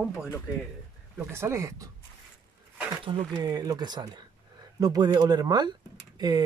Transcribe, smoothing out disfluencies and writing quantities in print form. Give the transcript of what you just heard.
Compost y lo que sale es esto. Esto es lo que sale. No puede oler mal.